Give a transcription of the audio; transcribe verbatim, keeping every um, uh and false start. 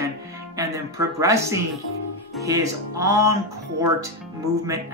And then progressing his on-court movement.